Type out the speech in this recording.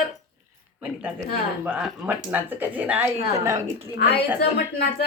मनीताचं मटणाचं कशी ना आईचं नाव घेतली. आईचं मटणाचं.